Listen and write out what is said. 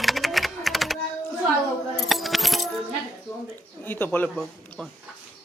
શું આવું કરે છે? એ તો ભલે પણ.